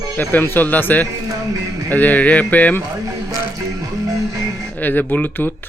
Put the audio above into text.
FM চলতেছে, এই যে এফএম, এই যে ব্লুটুথ।